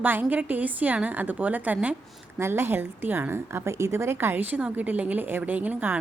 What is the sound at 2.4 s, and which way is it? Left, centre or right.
A woman's voice, right.